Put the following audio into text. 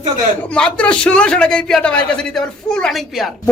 মাত্র 1600 টাকা এই পেয়ারটা ভাইয়ের কাছে নিতে পারেন, full running pair.